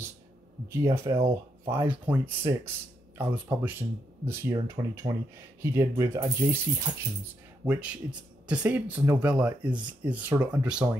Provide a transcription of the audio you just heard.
GFL 5.6 was published in this year in 2020. He did with J.C. Hutchins, which it's to say it's a novella is sort of underselling.